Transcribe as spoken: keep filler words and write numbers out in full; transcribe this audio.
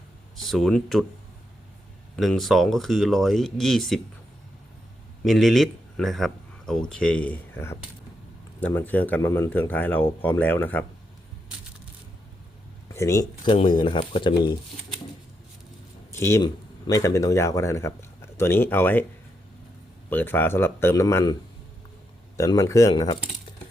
ศูนย์จุดหนึ่งสอง ก็คือ ร้อยยี่สิบ มิลลิลิตรนะครับ โอเคนะครับ น้ำมันเครื่องกับน้ำมันเครื่องท้ายเราพร้อมแล้วนะครับ ทีนี้เครื่องมือนะครับก็จะมี คีมไม่จำเป็นต้องยาวก็ได้นะครับ ตัวนี้เอาไว้ เปิดฝาสำหรับเติมน้ำมัน เติมน้ำมันเครื่องนะครับ